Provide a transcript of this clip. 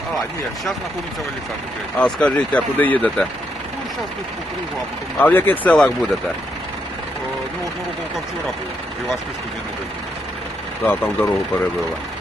А, ні, зараз знаходимося в Олександрівці. А скажіть, а куди їдете? Ну, зараз тут по кругу, а потім. А в яких селах будете? Ну, Одноробовка вчора був, Івашки ж туди не доїде. Так, там дорогу перебила.